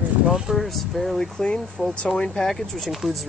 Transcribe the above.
Bumper is fairly clean, full towing package, which includes